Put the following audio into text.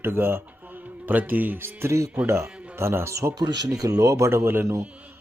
ప్రతి స్త్రీ కూడా తన స్వపురుషునికి లోబడవలెను.